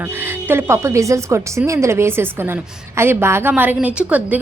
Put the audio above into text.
తొలి పప్పు విజిల్స్ కొట్టేసింది, ఇందులో వేసేసుకున్నాను. అది బాగా మరగనిచ్చి కొద్దిగా.